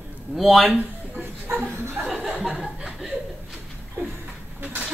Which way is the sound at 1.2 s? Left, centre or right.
Right.